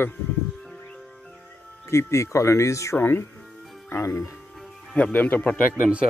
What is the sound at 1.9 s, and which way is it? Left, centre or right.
Speech, left.